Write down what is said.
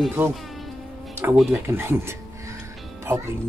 Simple. I would recommend probably.